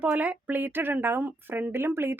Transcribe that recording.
പോലെ പ്ലീറ്റഡ് ഉണ്ടാവും, ഫ്രണ്ടിലും പ്ലീറ്റഡ്.